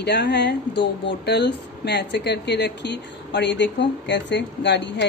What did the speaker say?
है, दो बोटल्स मैं ऐसे करके रखी। और ये देखो कैसे गाड़ी है।